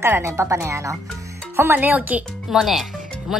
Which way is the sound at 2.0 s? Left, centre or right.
Centre.